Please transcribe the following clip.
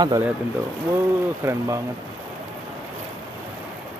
Tuh lihatin tuh. Wow, keren banget.